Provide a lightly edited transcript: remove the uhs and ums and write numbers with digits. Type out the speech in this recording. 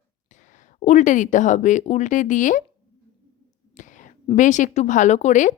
উল্টে দিতে হবে। উল্টে দিয়ে বেশ একটু ভালো করে